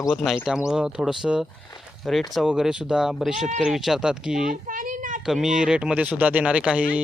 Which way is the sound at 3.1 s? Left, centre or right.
Centre.